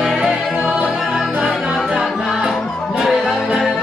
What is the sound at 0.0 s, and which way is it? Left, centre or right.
Music, centre.